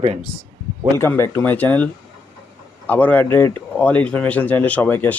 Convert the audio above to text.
Friends, welcome back to my channel. আবারও @all information চ্যানেলে সবাইকে।